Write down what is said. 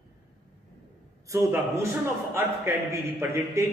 So the motion of earth can be represented